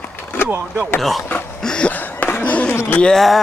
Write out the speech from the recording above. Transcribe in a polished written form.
You won't, don't worry. No. Yeah.